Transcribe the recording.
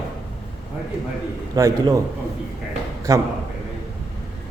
พอดีพอดี 100 กิโล ต้องขี่ไก่ ครับ ไปเลย